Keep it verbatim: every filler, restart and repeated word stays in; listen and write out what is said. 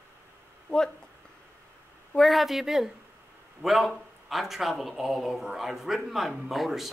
What? Where have you been? Well, I've traveled all over. I've ridden my motorcycle.